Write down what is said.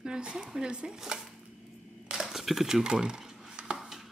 What does it say? What does it say? It's a Pikachu coin.